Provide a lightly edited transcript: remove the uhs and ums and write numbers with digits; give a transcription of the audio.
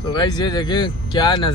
तो गाइस ये देखें क्या।